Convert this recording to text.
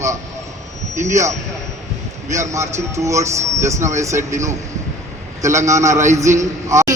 India, we are marching towards, just now I said, Telangana rising.